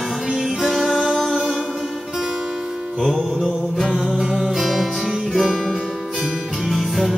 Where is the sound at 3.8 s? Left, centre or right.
Centre.